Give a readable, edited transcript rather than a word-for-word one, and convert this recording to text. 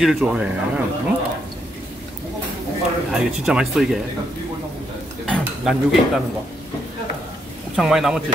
를 좋아해. 응? 아, 이게 진짜 맛있어 이게. 난 요게 있다는 거. 곱창 많이 남았지?